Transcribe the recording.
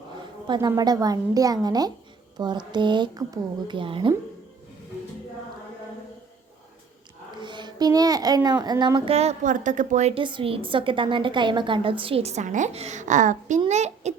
അപ്പോൾ നമ്മുടെ വണ്ടി അങ്ങനെ പുറത്തേക്ക് പോവുകയാണ്. പിന്നെ നമുക്ക് പുറത്തൊക്കെ പോയിട്ട് സ്വീറ്റ്സൊക്കെ തന്ന എന്റെ കൈമ കണ്ടത് സ്വീറ്റ്സാണ്. പിന്നെ.